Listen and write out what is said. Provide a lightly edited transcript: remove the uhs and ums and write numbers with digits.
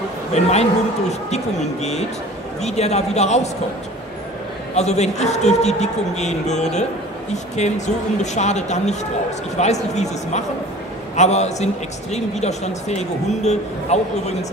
Wenn mein Hund durch Dickungen geht, wie der da wieder rauskommt. Also wenn ich durch die Dickung gehen würde, ich käme so unbeschadet da nicht raus. Ich weiß nicht, wie sie es machen, aber es sind extrem widerstandsfähige Hunde, auch übrigens.